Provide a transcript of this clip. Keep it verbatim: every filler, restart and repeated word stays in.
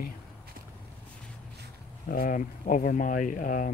Um, over my um,